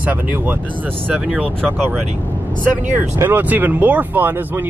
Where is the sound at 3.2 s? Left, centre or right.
Right.